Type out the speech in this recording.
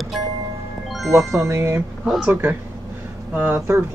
Left on the aim. That's okay. Third